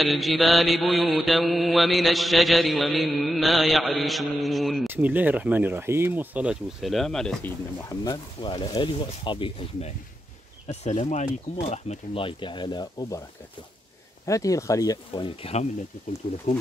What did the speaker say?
الجبال بيوتا ومن الشجر ومما يعرشون. بسم الله الرحمن الرحيم، والصلاة والسلام على سيدنا محمد وعلى آله وأصحابه أجمعين. السلام عليكم ورحمة الله تعالى وبركاته. هذه الخلية إخواني الكرام التي قلت لكم.